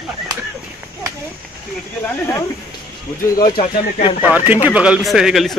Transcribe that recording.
बुजुर्ग और चाचा में क्या पार्किंग के बगल से है गली से।